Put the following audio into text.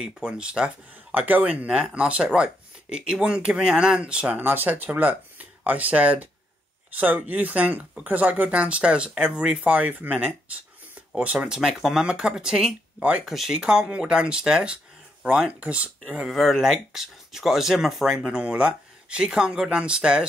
People and stuff. I go in there and I said, right, he wouldn't give me an answer. And I said to him, look, I said, so you think because I go downstairs every 5 minutes or something to make my mum a cup of tea, right, because she can't walk downstairs, right, because of her legs, she's got a Zimmer frame and all that. She can't go downstairs.